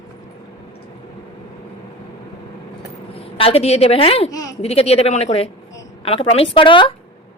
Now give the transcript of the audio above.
কালকে দিয়ে দেবে, হ্যাঁ? দিদিকে দিয়ে দেবে মনে করে। আমাকে প্রমিস করো।